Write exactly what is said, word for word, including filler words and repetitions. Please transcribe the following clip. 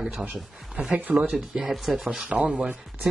Tasche. Perfekt für Leute, die ihr Headset verstauen wollen.